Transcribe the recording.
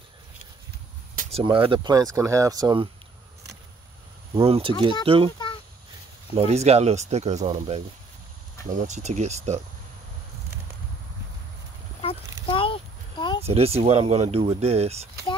So my other plants can have some room to get through. No, these got little stickers on them, baby. I don't want you to get stuck. So this is what I'm going to do with this.